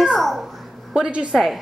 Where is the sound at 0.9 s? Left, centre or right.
Centre.